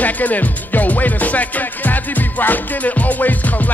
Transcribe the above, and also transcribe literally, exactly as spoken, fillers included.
Checking it, yo, wait a second. As he be rocking it, always collect.